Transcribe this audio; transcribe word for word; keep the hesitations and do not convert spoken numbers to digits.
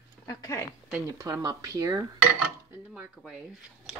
Okay, then you put them up here in the microwave.